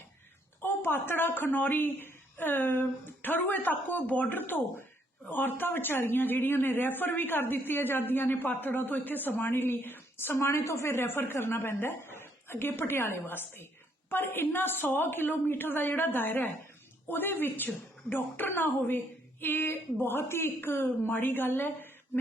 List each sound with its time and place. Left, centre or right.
0.6 s a woman's voice: left
21.1 s a woman's voice: left